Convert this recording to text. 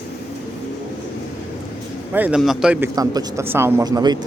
Вийдемо на той бік, там точно так само можна вийти.